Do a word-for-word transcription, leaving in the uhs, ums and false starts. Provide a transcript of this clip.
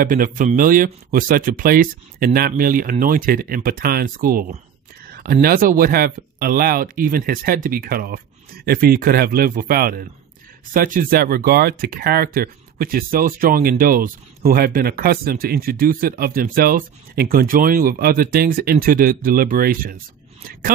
Been familiar with such a place and not merely anointed in Pathan school. Another would have allowed even his head to be cut off, if he could have lived without it. Such is that regard to character which is so strong in those who have been accustomed to introduce it of themselves and conjoin with other things into the deliberations.